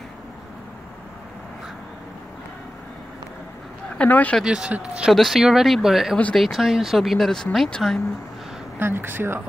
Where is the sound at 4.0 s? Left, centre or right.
Centre.